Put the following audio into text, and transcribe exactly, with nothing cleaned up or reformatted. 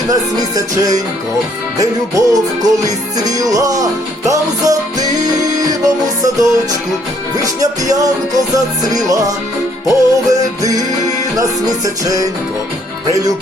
Нас, місяченько, де любов колись цвіла, там за тином у садочку вишня п'янко зацвіла. Поведи нас, місяченько, де любов.